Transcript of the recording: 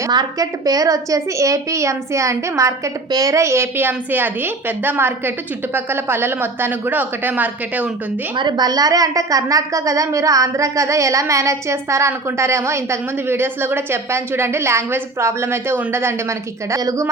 Market పేరు వచ్చేసి APMC అండి. మార్కెట్ పేరే ఏపీఎంసీ. అది పెద్ద మార్కెట్, చుట్టుపక్కల పల్లెలు మొత్తానికి కూడా ఒకటే మార్కెటే ఉంటుంది. మరి బళ్ళారి అంటే కర్ణాటక కదా, మీరు ఆంధ్ర కదా, ఎలా మేనేజ్ చేస్తారా అనుకుంటారేమో. ఇంతకుముందు వీడియోస్ లో కూడా చెప్పాను చూడండి, లాంగ్వేజ్ ప్రాబ్లం అయితే ఉండదండి మనకి ఇక్కడ. తెలుగు.